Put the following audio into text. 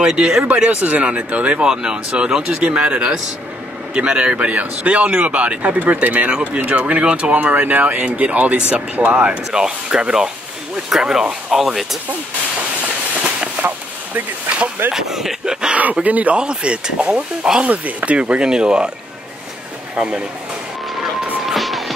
Idea. Everybody else is in on it though. They've all known. So don't just get mad at us. Get mad at everybody else. They all knew about it. Happy birthday, man. I hope you enjoy. We're gonna go into Walmart right now and get all these supplies. Grab it all. Grab it all. Grab it all. All of it. How many? We're gonna need all of it. All of it? All of it. Dude, we're gonna need a lot. How many?